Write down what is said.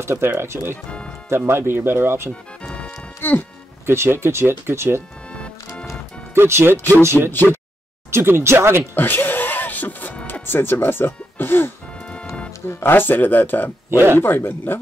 Up there, actually. That might be your better option. Good shit, good shit, good shit. Good shit, good shit. Juking and jogging. Okay. I censor myself. I said it that time. Wait, you've already been. No.